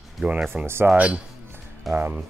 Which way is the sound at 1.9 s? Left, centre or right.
Right.